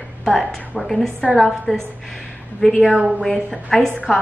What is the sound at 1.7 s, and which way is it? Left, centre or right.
Speech, left.